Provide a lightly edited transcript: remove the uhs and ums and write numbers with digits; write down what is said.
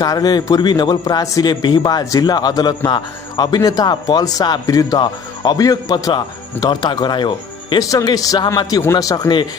कार्यालय पूर्वी नवलपरासीले बिहिबार जिल्ला अदालतमा अभिनेता पल शाह विरुद्ध अभियोग पत्र दर्ता गरायो। यससँगै शाहमाथि हुन सक्ने।